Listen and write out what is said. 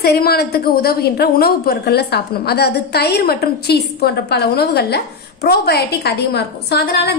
செரிமானத்துக்கு உதவுகின்ற உணவுப் பொருட்கள்ல சாப்பிடணும். அதாவது தயிர் மற்றும் சீஸ் போன்ற பல உணவுகள்ல ப்ரோபயோட்டிக் அதிகமா இருக்கும். ஸோ அதனால